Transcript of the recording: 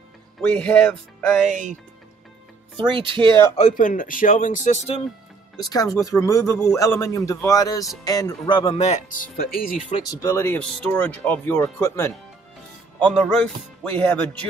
We have a three-tier open shelving system. This comes with removable aluminium dividers and rubber mats for easy flexibility of storage of your equipment. On the roof, we have a